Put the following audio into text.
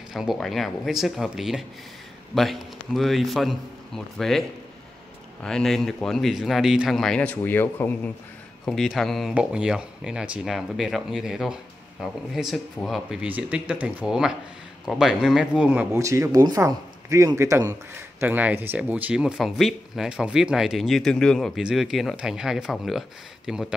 Thang bộ ánh nào cũng hết sức hợp lý này, 70 phân một vế. Đấy, nên được quấn vì chúng ta đi thang máy là chủ yếu, không đi thang bộ nhiều nên là chỉ làm với bề rộng như thế thôi. Nó cũng hết sức phù hợp bởi vì diện tích đất thành phố mà có 70 mét vuông mà bố trí được 4 phòng. Riêng cái tầng này thì sẽ bố trí một phòng VIP. Đấy, phòng VIP này thì như tương đương ở phía dưới kia nó thành hai cái phòng nữa. Thì một tầng.